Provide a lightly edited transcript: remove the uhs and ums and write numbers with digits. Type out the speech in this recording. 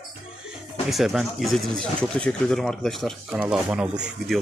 Neyse, ben izlediğiniz için çok teşekkür ederim arkadaşlar. Kanala abone olur, video